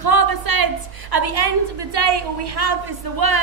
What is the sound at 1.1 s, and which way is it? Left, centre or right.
A woman's voice, right.